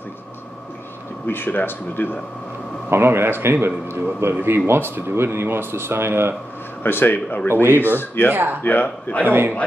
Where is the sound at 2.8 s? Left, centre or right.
Right.